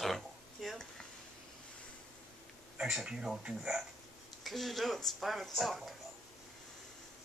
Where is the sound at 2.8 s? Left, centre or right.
Centre.